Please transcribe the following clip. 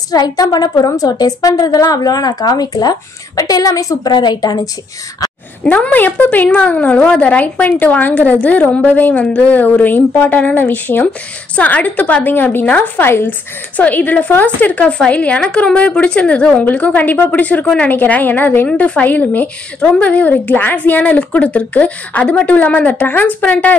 Right தான் பண்ண போகிறோம். ஸோ டெஸ்ட் பண்ணுறதெல்லாம் அவ்வளோவா நான் காமிக்கல, பட் எல்லாமே சூப்பராக ரைட் ஆனிச்சு. நம்ம எப்போ பென் வாங்கினாலும் அதை ரைட் பண்ணிட்டு வாங்குறது ரொம்பவே வந்து ஒரு இம்பார்ட்டண்டான விஷயம். ஸோ அடுத்து பார்த்தீங்க அப்படின்னா ஃபைல்ஸ். ஸோ இதில் ஃபர்ஸ்ட் இருக்க ஃபைல் எனக்கு ரொம்பவே பிடிச்சிருந்தது, உங்களுக்கும் கண்டிப்பாக பிடிச்சிருக்கும்னு நினைக்கிறேன். ஏன்னா ரெண்டு ஃபைலுமே ரொம்பவே ஒரு கிளாஸியான லுக் கொடுத்துருக்கு. அது மட்டும் இல்லாமல் அந்த டிரான்ஸ்பரண்ட்டாக